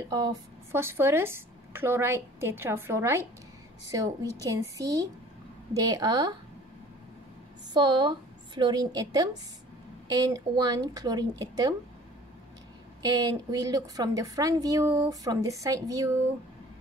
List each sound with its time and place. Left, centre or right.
0.1 s a woman's voice: centre
7.7 s a woman's voice: centre
13.0 s a woman's voice: centre